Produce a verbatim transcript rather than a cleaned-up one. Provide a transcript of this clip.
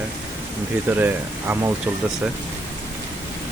ভিতরে আমল চলতেছে।